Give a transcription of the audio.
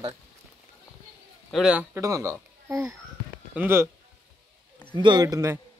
എവിടെയാ കിട്ടുന്നുണ്ടോ? എന്തുവാ കിട്ടുന്നേ?